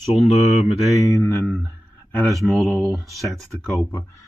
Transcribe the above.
Zonder meteen een LS Model set te kopen.